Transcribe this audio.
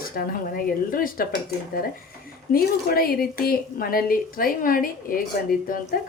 ಇಷ್ಟ. ನಮ್ಮ ಮನೆಗೆ ಎಲ್ಲರೂ ಇಷ್ಟಪಟ್ಟು ತಿಂತಾರೆ. ನೀವು ಕೂಡ ಈ ರೀತಿ ಮನೇಲಿ ಟ್ರೈ ಮಾಡಿ ಹೇಗೆ ಬಂದಿತ್ತು ಅಂತ.